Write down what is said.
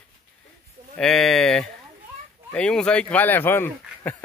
É, tem uns aí que vai levando.